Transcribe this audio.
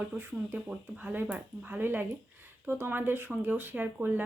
গল্প শুনতে পড়তে ভালোই ভালোই লাগে। তো তোমাদের সঙ্গেও শেয়ার করলাম।